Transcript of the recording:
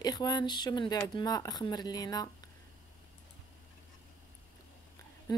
الاخوان شو من بعد ما خمر لينا.